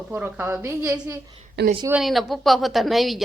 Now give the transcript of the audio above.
પોરો ખાવા બેસી જાય છે અને શિવાનીના પપ્પા હોતા આવી ગયા.